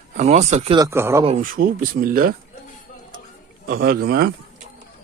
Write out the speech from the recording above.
هنوصل كده الكهرباء ونشوف. بسم الله. اهو يا جماعة.